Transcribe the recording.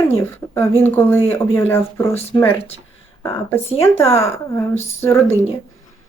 Він коли об'являв про смерть пацієнта з родині.